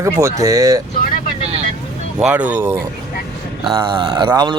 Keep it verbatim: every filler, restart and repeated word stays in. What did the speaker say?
కాకపోతే వాడు ఆ, రాములు.